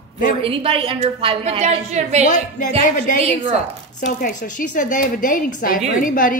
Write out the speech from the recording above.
For anybody under 5.5 inches. What? Now, they have a dating site. So, okay, so she said they have a dating site for anybody.